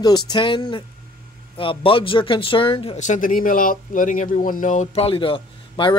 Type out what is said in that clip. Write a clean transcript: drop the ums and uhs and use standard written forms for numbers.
Windows 10 bugs are concerned, I sent an email out letting everyone know, probably to my